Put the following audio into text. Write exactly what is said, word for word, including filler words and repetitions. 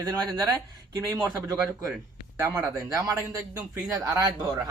মেসেঞ্জারে কিংবা এই হোয়াটসঅ্যাপে যোগাযোগ করেন। জামাটা দেন, জামাটা কিন্তু একদম ফ্রি সাইজ, আড়াই বহর।